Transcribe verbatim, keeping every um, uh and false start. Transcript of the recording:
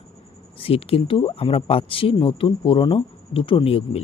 Seat কিন্তু আমরা পাচ্ছি, নতুন পুরনো দুটো নিয়োগ মিলে।